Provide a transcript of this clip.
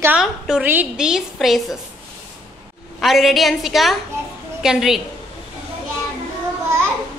To read these phrases. Are you ready, Ansika? Yes. Can read. A blue bird.